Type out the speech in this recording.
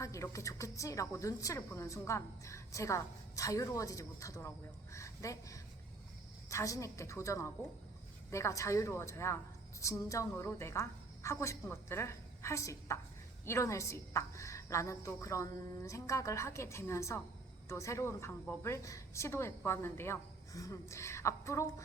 이렇게 좋겠지라고 눈치를 보는 순간 제가 자유로워지지 못하더라고요. 근데 자신 있게 도전하고 내가 자유로워져야 진정으로 내가 하고 싶은 것들을 할 수 있다, 이뤄낼 수 있다 라는 또 그런 생각을 하게 되면서 또 새로운 방법을 시도해 보았는데요. 앞으로.